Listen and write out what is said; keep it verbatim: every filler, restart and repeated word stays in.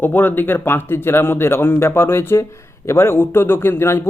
ওপরের দিকের পাঁচটি জেলার মধ্যে এরকমই ব্যাপার রয়েছে। এবারে উত্তর দক্ষিণ দিনাজপুর।